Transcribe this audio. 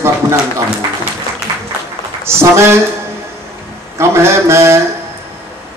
बार पुनः उनका अभिनंदन। समय कम है, मैं।